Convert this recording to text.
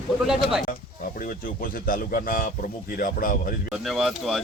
આપણી વચ્ચે ઉપસ્થિત તાલુકાના પ્રમુખ આપણા હરીશ, ધન્યવાદ. તો આજે.